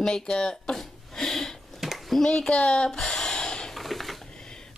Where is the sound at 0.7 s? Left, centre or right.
Centre.